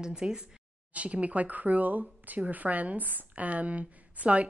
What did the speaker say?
Tendencies. She can be quite cruel to her friends, slightly.